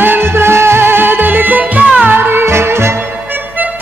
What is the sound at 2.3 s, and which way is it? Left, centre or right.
Music, right.